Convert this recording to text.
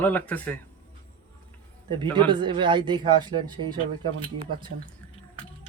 ভালো লাগতেছে। তো ভিডিওটা যে আই দেখে আসলেন, সেই হিসাবে কেমন কি পাচ্ছেন?